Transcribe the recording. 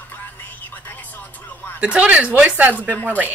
The tone of his voice sounds a bit more like